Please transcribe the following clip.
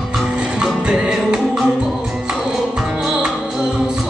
Donde hubo.